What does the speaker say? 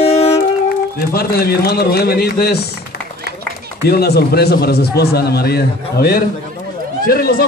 De parte de mi hermano Rubén Benítez, tiene una sorpresa para su esposa Ana María. A ver, cierren los ojos.